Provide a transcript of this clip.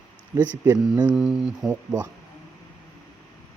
หรือสิเป็น 16 บ่